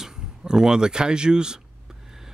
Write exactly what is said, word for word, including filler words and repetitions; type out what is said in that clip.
Or one of the kaijus.